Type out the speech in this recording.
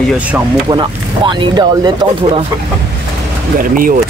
ये शामू को ना पानी डाल देता हूँ, थोड़ा गर्मी हो।